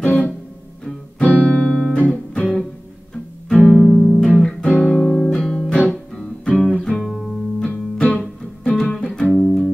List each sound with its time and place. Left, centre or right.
0.0 s music: left
3.7 s music: centre
4.6 s music: left
5.0 s music: centre
6.1 s guitar: centre
6.9 s music: centre
7.6 s music: centre
8.2 s music: centre